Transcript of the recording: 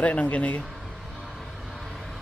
Rek nang kene iki.